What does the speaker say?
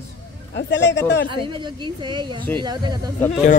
A usted le dio 14. A mí me dio 15 ella, sí. Y la otra 14.